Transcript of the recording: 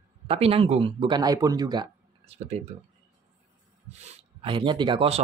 Tapi nanggung, bukan iPhone juga. Seperti itu. Akhirnya 3-0.